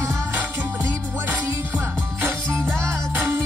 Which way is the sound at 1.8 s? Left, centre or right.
Right.